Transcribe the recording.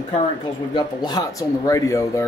Current because we've got the lights on the radio there.